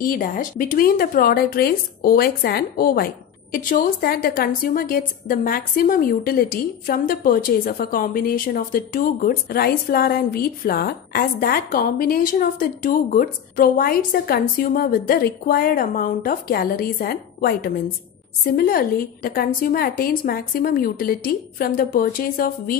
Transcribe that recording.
E dash between the product rays OX and OY. It shows that the consumer gets the maximum utility from the purchase of a combination of the two goods, rice flour and wheat flour, as that combination of the two goods provides the consumer with the required amount of calories and vitamins. Similarly, the consumer attains maximum utility from the purchase of